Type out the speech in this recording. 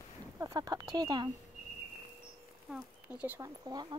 What if I pop two down? Oh, he just went for that one.